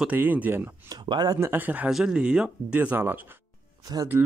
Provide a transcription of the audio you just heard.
البروتيين ديالنا. وعلى عندنا آخر حاجة اللي هي désalage. في هاد.